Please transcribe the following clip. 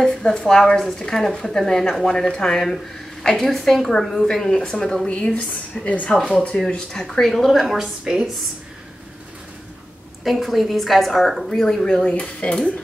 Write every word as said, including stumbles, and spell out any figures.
With the flowers is to kind of put them in one at a time. I do think removing some of the leaves is helpful too, just to create a little bit more space. Thankfully, these guys are really, really thin.